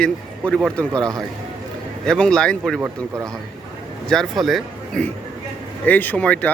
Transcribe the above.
পরিবর্তন করা হয় এবং লাইন পরিবর্তন করা হয়, যার ফলে এই সময়টা।